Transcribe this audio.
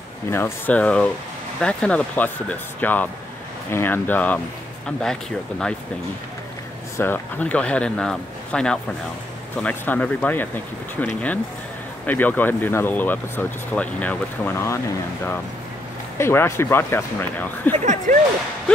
You know, so that's another plus to this job. And I'm back here at the knife thingy. So I'm gonna go ahead and sign out for now. Till next time, everybody, I thank you for tuning in. Maybe I'll go ahead and do another little episode just to let you know what's going on. And hey, we're actually broadcasting right now. I got two.